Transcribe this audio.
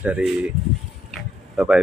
Dari Bapak.